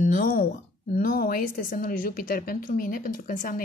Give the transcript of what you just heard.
9. 9 este semnul lui Jupiter pentru mine, pentru că înseamnă